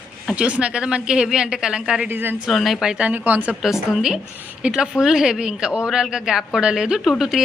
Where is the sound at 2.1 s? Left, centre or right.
Right.